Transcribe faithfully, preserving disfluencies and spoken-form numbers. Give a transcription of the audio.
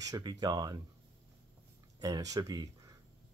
Should be gone, and it should be.